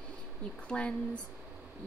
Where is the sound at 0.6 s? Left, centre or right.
Centre.